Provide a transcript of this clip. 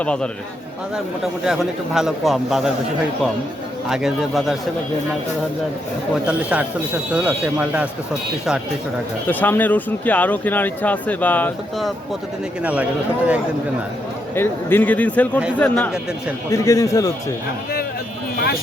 বাজারের? বাজার মোটামুটি এখন একটু ভালো কম, বাজার বেশিরভাগই কম। আগে যে বাজার ছিল, যে মালটা ধরেন যে 4500 4800 ছিল, সেই মালটা আজকে 3600 3800 টাকা। তো সামনে রসুন কি আরো কেনার ইচ্ছা আছে বা? রসুন তো প্রতিদিনই কেনা লাগে, রসুন তো একদিন কেনা। এর দিনকে দিন সেল করতেছেন না? দিনকে দিন sell। দিনকে দিন সেল হচ্ছে। হ্যাঁ।